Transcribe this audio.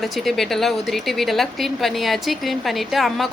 உடச்சிட்டு பெட்டெல்லாம் உதிரிட்டு வீடெல்லாம் க்ளீன் பண்ணியாச்சு. க்ளீன் பண்ணிவிட்டு அம்மா.